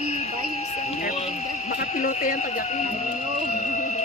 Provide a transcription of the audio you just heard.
By himself. Baka pilote yan paglaki. I don't know.